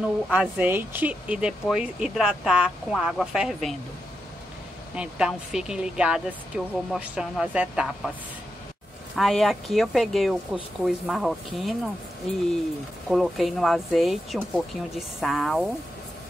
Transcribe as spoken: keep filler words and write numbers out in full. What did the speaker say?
No azeite e depois hidratar com água fervendo. Então fiquem ligadas que eu vou mostrando as etapas. Aí aqui eu peguei o cuscuz marroquino e coloquei no azeite um pouquinho de sal.